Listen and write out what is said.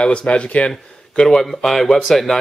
Magic Hand. Go to my website,